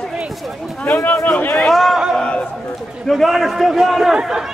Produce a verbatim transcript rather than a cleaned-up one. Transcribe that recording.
No, no, no. Still got her, still got her.